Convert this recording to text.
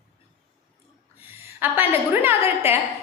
அப்ப அந்த குருநாதர்கிட்ட